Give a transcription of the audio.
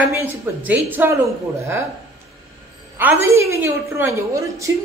சாம்பியன்ஷிப்பை ஜெயிச்சாலும் கூட அதையும் இவங்க விட்டுருவாங்க. ஒரு சின்ன